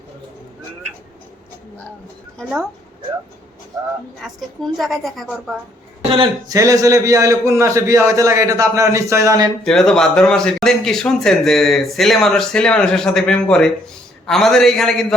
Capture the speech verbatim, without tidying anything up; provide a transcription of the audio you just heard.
Hello, আজকে কোন জায়গায় দেখা করবা? শোনেন, ছেলে ছেলে বিয়ে হলে কোন মাসে বিয়ে হইতে লাগে এটা তো আপনারা নিশ্চয় জানেন। এটা তো ভাদ্র মাসে। দিন কি শুনছেন যে ছেলে মানুষ ছেলে মানুষের সাথে প্রেম করে? আমাদের এইখানে কিন্তু।